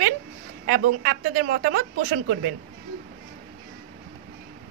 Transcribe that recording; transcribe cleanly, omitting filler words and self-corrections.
এবং আপনাদের মতামত পোষণ করবেন।